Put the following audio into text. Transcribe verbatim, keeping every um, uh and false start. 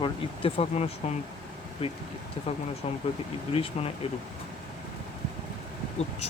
ইত্তেফাক মানে সম্প্রীতি, ইত্তেফাক মানে সম্প্রীতি, ইদৃশ মানে এরূপ। উচ্চ।